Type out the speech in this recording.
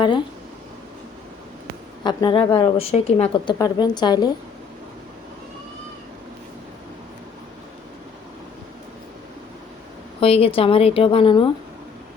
আপনারা আবার অবশ্যই কিমা করতে পারবেন চাইলে। হয়ে গেছে আমার এটাও বানানো।